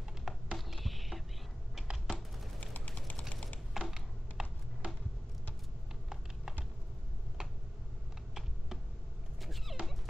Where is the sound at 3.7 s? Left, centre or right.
Centre.